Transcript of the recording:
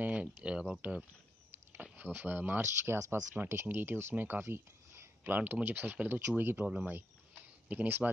About मार्च के आसपास plantation की थी, उसमें काफ़ी प्लांट तो मुझे सबसे पहले तो चूहे की प्रॉब्लम आई, लेकिन इस बार।